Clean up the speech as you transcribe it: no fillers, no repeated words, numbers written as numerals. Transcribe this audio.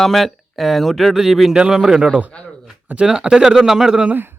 അമ്മ 108 GB internal memory ഉണ്ട് കേട്ടോ. അച്ഛൻ എടുത്തോണ്ട് അമ്മ എടുത്തോണ്ട്.